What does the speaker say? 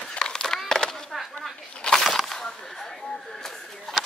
We're not getting sparkly spiders.